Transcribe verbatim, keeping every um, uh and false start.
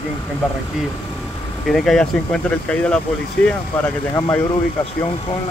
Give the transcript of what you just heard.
En, en Barranquilla. Miren que allá se encuentra el C A I de la policía para que tengan mayor ubicación con la